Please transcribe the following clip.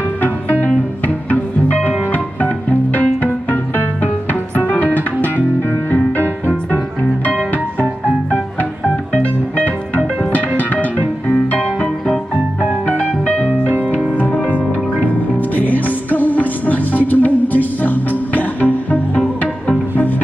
Втрескалась на седьмом десятке.